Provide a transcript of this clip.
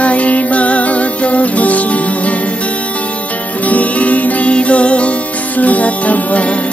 今どうしよう、君の姿は。